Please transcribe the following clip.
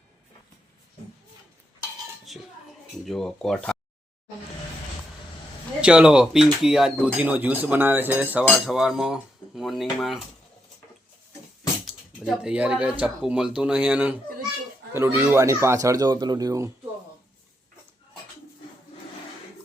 જો કોઠા. ચલો, પિંકી આજ દૂધીનો જ્યુસ બનાવે છે સવાર સવારમાં, મોર્નિંગમાં. બધી તૈયારી કરે. ચપ્પુ મળતું નહીં એને. પેલું ડ્યુ આની પાછળ જો, પેલું ડ્યુ.